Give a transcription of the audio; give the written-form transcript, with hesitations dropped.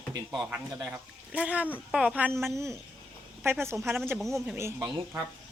เป็นปอพันธุ์ก็ได้ครับ แล้วถ้าป่อพันธุ์มันไปผสมพันธุ์แล้วมันจะบ่งุ่มเห็นไหม บางงุบครับ